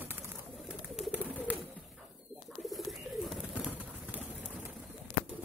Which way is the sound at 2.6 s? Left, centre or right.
Centre.